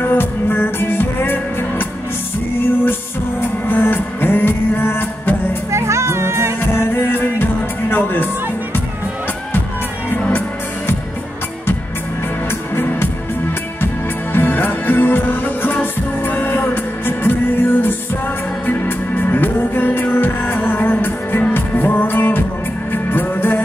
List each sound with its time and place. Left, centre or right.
0.0 s music: left
5.7 s music: right
6.6 s music: left
12.4 s music: left
14.3 s music: left